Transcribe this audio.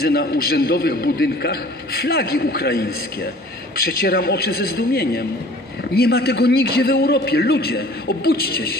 Na urzędowych budynkach flagi ukraińskie. Przecieram oczy ze zdumieniem. Nie ma tego nigdzie w Europie. Ludzie, obudźcie się.